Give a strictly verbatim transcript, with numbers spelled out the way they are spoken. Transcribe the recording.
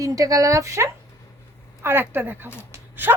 তিনটে colour option, আর একটা দেখাবো। সব।